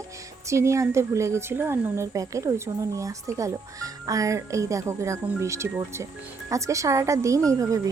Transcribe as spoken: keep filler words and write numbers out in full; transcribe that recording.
চিনি আনতে ভুলে গেছিলো আর নুনের প্যাকেট, ওই জন্য নিয়ে আসতে গেল। আর এই দেখো কীরকম বৃষ্টি পড়ছে, আজকে সারাটা দিন এইভাবে।